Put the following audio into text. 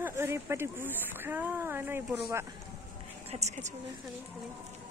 ओरैबायदि गुसुखा नै बरफआ खाथि खाथियावनो।